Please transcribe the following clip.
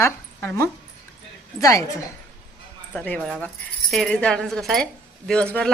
आणि मग जायचं. तर हे बघा बा, टेरेस गार्डनचं कसं आहे, दिवसभर.